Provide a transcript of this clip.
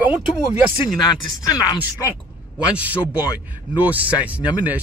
Wɔn tum wɔ wiase nyinaa nti still I'm strong. One show boy, no size. Nyame na.